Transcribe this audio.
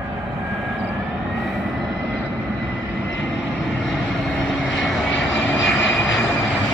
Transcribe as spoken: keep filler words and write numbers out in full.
(no speech)